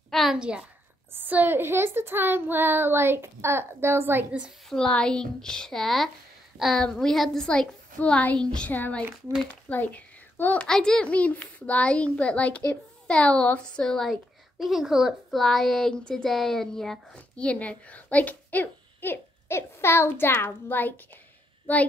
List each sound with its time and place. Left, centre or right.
0.1 s a sound: centre
0.4 s a woman's voice: centre
1.1 s speech: right
4.9 s a woman's voice: centre
8.7 s a child's voice: left
10.7 s a woman's voice: centre